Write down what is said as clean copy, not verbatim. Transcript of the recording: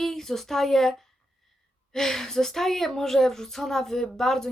I zostaje może wrzucona w bardzo